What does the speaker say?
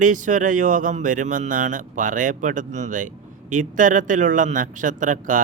കോടീശ്വര യോഗം വരുമെന്നാണ് പറയപ്പെടുന്നത്. ഇത്തരത്തിലുള്ള നക്ഷത്രക്കാർ.